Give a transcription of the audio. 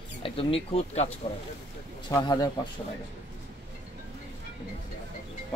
একদম নিখুঁত কাজ করা, 6500 টাকা।